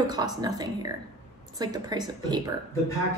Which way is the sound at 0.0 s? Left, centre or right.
Centre.